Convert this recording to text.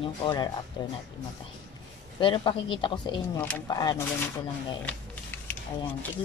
Yung collar after natin matahi. Pero pakikita ko sa inyo kung paano, ganito lang guys. Ayan.